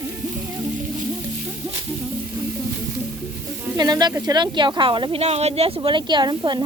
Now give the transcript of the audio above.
แม่น้องดอยก็จะเริ่มเกี่ยวเข่าวแล้วพี่น้องเอ้ยเดี๋ยวสิบ่ได้เกี่ยวน้ำเพิ่น